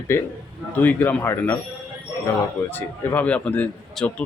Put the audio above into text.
মেপে 2 গ্রাম হার্ডেনার ব্যবহার করেছি। এভাবে আপনাদের যত